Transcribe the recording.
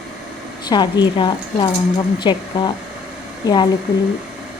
షాజీరా, లవంగం, చెక్క, యాలకులు.